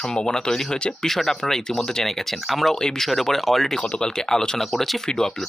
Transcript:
সম্ভাবনা তৈরি হয়েছে। বিষয়টা আপনারা ইতিমধ্যে জেনে গেছেন। আমরাও এই বিষয়ের উপরে অলরেডি গতকালকে আলোচনা করেছি, ভিডিও আপলোড।